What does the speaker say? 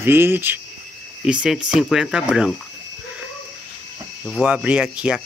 Verde e 150 branco. Eu vou abrir aqui a